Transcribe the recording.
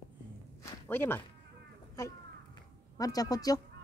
おいで、まる。はい。まるちゃん、こっちよ。